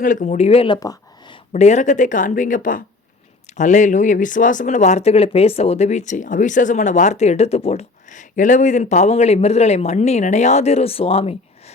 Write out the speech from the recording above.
எங்களுக்கு முடியவே இல்லைப்பா. உடைய இரக்கத்தை காண்பீங்கப்பா. அல்லேலூயா. விசுவாசமான வார்த்தைகளை பேச உதவி செய்யும். அவிசுவாசமான வார்த்தையை எடுத்து போடும். இளவயதின் பாவங்களை மிருதலை மன்னி நினையாதிரு சுவாமி.